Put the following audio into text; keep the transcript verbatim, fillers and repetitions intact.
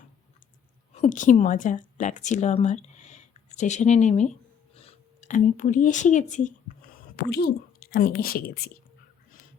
কি মজা লাগছিল আমার। স্টেশনে নেমে আমি পুরী এসে গেছি, পুরী আমি এসে গেছি।